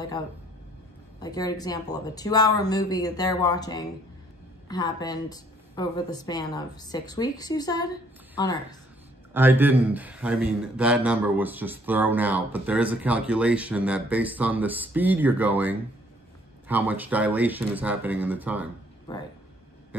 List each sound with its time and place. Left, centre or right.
1.2 s a woman's voice: centre
9.3 s speech: centre